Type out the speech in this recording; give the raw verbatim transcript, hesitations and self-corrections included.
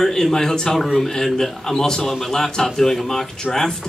In my hotel room, and I'm also on my laptop doing a mock draft.